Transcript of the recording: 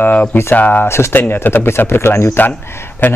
bisa sustain ya, tetap bisa berkelanjutan. Dan